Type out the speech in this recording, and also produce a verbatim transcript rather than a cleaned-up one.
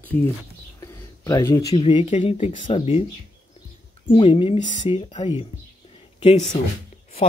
Aqui, para a gente ver que a gente tem que saber um M M C aí. Quem são?